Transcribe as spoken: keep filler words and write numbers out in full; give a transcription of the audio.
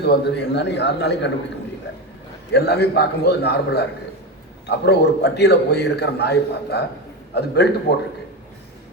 வந்தது என்னன்னு யாருனாலையும் கண்டுபிடிக்க முடியல. எல்லாமே பார்க்கும்போது நார்மலாக இருக்குது. அப்புறம் ஒரு பட்டியல போய் இருக்கிற நாயை பார்த்தா அது பெல்ட் போட்டிருக்கு.